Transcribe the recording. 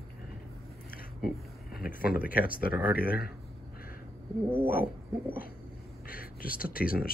Ooh, make fun of the cats that are already there. Wow, wow. Just teasing. There's